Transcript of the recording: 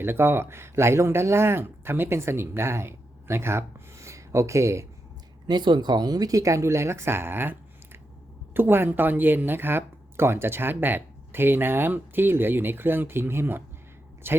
แล้วก็ไหลลงด้านล่างทำให้เป็นสนิมได้นะครับ โอเค ในส่วนของวิธีการดูแลรักษา ทุกวันตอนเย็นนะครับ ก่อนจะชาร์จแบตเทน้ำที่เหลืออยู่ในเครื่องทิ้งให้หมด ใช้